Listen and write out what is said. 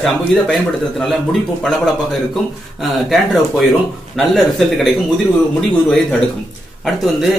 Shampoo. இதை பயன்படுத்துறதுனால முடி பளபளப்பாக இருக்கும், டேண்ட்ரஃப் போயிடும், நல்ல ரிசல்ட் கிடைக்கும், முடி உதிர்வதை தடுக்கும். அடுத்து வந்து